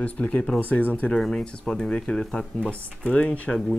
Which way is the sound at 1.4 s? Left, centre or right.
Centre.